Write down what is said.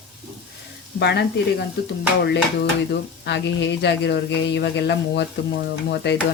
ಬಾಣಂತೀರಿಗಂತೂ ತುಂಬ ಒಳ್ಳೆಯದು ಇದು. ಹಾಗೆ ಏಜ್ ಆಗಿರೋರಿಗೆ ಇವಾಗೆಲ್ಲ 30, 35.